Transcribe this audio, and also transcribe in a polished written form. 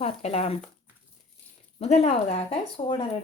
பார்க்கலாம். முதலாவதாக சோடர்.